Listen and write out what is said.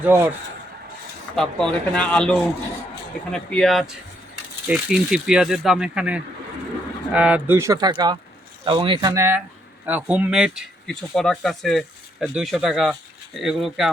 গাজর, তারপর এখানে আলু, এখানে পেঁয়াজ। এই তিনটি পেঁয়াজের দাম এখানে 200 টাকা। এবং এখানে হোমমেড কিছু প্রোডাক্ট আছে 200 টাকা। এগুলোকে।